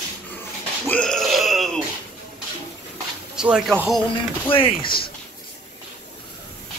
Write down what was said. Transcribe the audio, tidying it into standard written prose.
Whoa! It's like a whole new place.